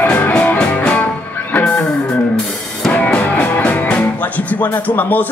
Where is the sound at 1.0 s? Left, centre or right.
Left.